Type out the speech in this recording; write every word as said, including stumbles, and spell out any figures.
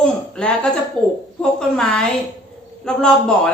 และก็จะปลูกพวกต้นไม้ รอบๆบ่อ